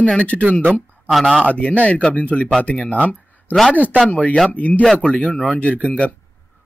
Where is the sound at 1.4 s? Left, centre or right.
Left.